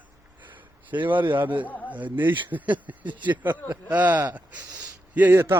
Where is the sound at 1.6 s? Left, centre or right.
Left.